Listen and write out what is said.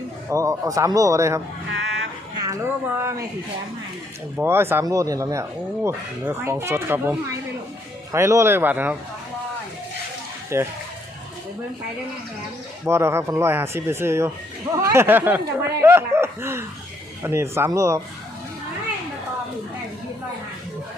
เอา3 โลก็ได้ครับ ครับหาโลบ่แม่สีแถมให้ บอย3 โลนี่ละแม่โอ้เหลือของสดครับผม หอยไปลูก ไฮโลเลยบาทนะครับ 200 โอเค ไปเบิ่งไปได้แม่แถม บอดครับคน150ไปซื้ออยู่ โอ้ยขึ้นจะไม่ได้หรอกล่ะ อันนี้3 โลครับ ไม่มาต่อถึงแต่ที่150